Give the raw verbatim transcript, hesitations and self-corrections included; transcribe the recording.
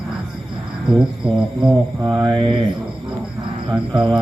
ทุกโศกโรคภัย อันตร